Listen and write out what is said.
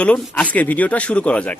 চলুন আজকের ভিডিওটা শুরু করা যাক।